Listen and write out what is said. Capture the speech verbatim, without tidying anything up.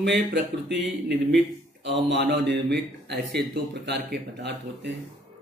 में प्रकृति निर्मित और मानव निर्मित ऐसे दो प्रकार के पदार्थ होते हैं।